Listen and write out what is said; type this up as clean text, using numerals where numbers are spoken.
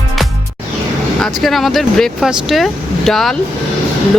আজকের আমাদের ব্রেকফাস্টে ডাল,